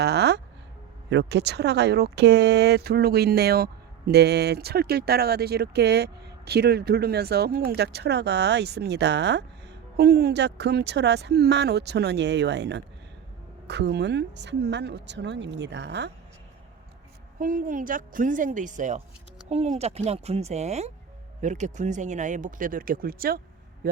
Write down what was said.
이렇게 철화가 이렇게 둘르고 있네요. 네, 철길 따라가듯이 이렇게 길을 둘르면서 홍공작 철화가 있습니다. 홍공작 금철화 35,000원이에요. 이 아이는. 금은 35,000원입니다. 홍공작 군생도 있어요. 홍공작 그냥 군생. 이렇게 군생이나 목대도 이렇게 굵죠? 이